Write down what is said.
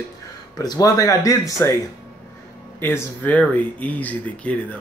But it's one thing I did say. It's very easy to get it up.